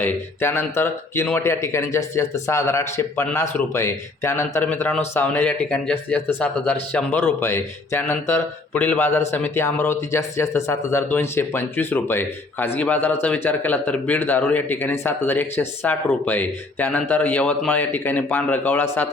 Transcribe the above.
त्यानंतर किनवट या ठिकाणी जास्तीत जास्त 6850 रुपये. त्यानंतर मित्रांनो, सावनेर या ठिकाणी जास्तीत जास्त 7100 रुपये. त्यानंतर पुढील बाजार समिती अमरावती जास्तीत जास्त 7225 रुपये. खाजगी बाजाराचा विचार केला तर बीड धारूर या ठिकाणी 7160 रुपये. त्यानंतर यवतमाळ या ठिकाणी पांढरा कवळा सात.